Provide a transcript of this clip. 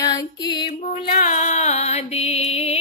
के बुला दे।